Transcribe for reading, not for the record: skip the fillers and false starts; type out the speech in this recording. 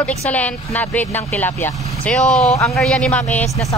Excellent na breed ng tilapia. So ang area ni ma'am is nasa